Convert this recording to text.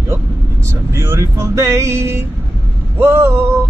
Yup, it's a beautiful day. Whoa!